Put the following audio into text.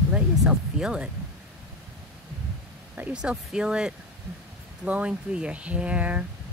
Let yourself feel it. Let yourself feel it flowing through your hair.